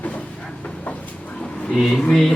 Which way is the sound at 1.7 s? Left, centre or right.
Centre.